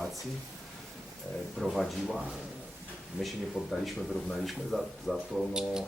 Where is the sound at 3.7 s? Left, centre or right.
Centre.